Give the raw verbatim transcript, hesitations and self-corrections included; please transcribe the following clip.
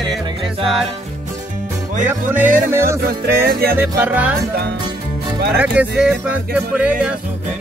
Regresar. Voy a ponerme otros tres días de parranda para que sepan que por ella sufre.